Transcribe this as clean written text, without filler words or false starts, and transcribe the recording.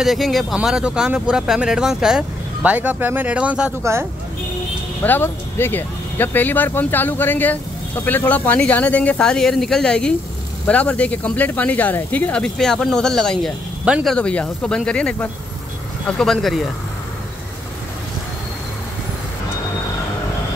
देखेंगे हमारा जो काम है पूरा पेमेंट एडवांस का है, भाई का पेमेंट एडवांस आ चुका है, बराबर। देखिए जब पहली बार पंप चालू करेंगे तो पहले थोड़ा पानी जाने देंगे, सारी एयर निकल जाएगी, बराबर। देखिए कंप्लीट पानी जा रहा है, ठीक है। अब इस पर यहाँ पर नोजल लगाएंगे। बंद कर दो भैया, उसको बंद करिए ना एक बार, उसको बंद करिए।